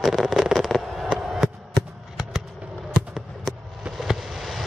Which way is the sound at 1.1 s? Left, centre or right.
Centre.